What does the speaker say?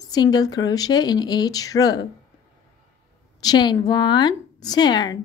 Single crochet in each row. Chain 1, turn.